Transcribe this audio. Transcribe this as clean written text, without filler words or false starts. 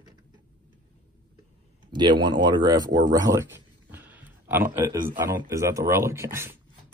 Yeah, one autograph or relic. Is that the relic?